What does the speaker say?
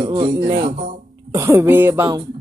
Name. Red Bone.